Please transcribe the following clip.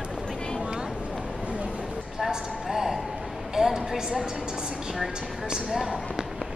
Plastic bag and presented to security personnel.